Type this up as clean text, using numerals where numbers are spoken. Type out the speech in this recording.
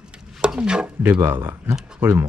レバーがな、これも。